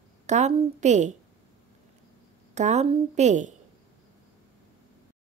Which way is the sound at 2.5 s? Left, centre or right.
Right.